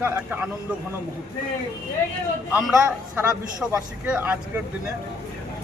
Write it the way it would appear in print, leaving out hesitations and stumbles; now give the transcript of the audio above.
একটা আনন্দ ঘন মুহূর্ত। আমরা সারা বিশ্ববাসীকে আজকের দিনে।